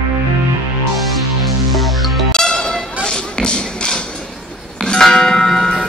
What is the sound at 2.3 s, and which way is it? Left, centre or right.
Music, centre.